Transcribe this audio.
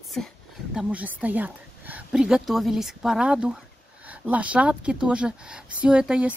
Там уже стоят, приготовились к параду. Лошадки тоже. Все это, если